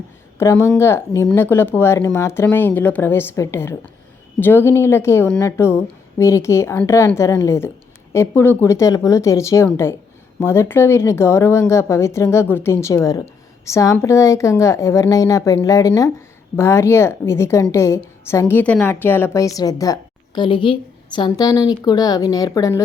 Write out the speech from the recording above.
క్రమంగా నిమ్నకులపు వారిని మాత్రమే ఇందులో ప్రవేశపెట్టారు. జోగినీలకే ఉన్నట్టు వీరికి అంటరానితనం లేదు. ఎప్పుడూ గుడి తలుపులు తెరిచే ఉంటాయి. మొదట్లో వీరిని గౌరవంగా, పవిత్రంగా గుర్తించేవారు. సాంప్రదాయకంగా ఎవరినైనా పెండ్లాడినా భార్య విధి కంటే సంగీత నాట్యాలపై శ్రద్ధ కలిగి సంతానానికి కూడా అవి నేర్పడంలో.